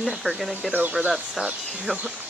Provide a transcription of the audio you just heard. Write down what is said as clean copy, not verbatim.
Never gonna get over that statue.